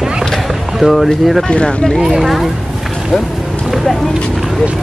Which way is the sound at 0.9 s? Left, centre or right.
Centre.